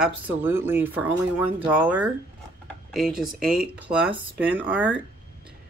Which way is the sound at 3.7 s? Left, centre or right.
Centre.